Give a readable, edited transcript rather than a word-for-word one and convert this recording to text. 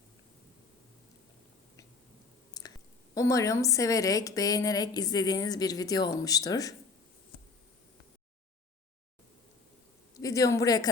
Umarım severek, beğenerek izlediğiniz bir video olmuştur. Videom buraya